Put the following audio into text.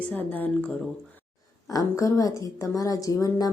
પૈસા દાન કરો. આમ કરવાથી તમારા જીવનના.